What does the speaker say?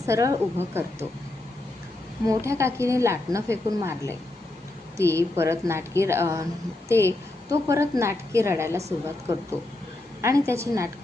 सरळ उभं करतो. मोठ्या काकीने लाटणं फेकून मारलंय. तो परत नाटकी रडायला सुरुवात करतो आणि त्याची नाटकं.